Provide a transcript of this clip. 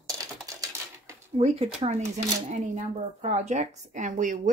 We could turn these into any number of projects, and we